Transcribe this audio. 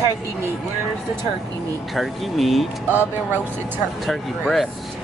Turkey meat. Where's the turkey meat? Turkey meat. Oven roasted turkey. Turkey breast.